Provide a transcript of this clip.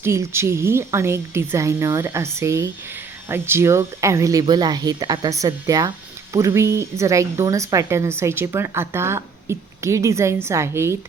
स्टीलचेही अनेक डिझायनर असे जग ॲव्हेलेबल आहेत आता सध्या. पूर्वी जरा एक दोनच पॅटर्न असायचे, पण आता इतके डिझाईन्स आहेत.